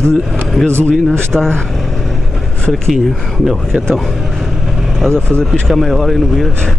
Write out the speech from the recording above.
De gasolina está fraquinho. Meu, que é tão? Estás a fazer pisca há meia hora e não viras.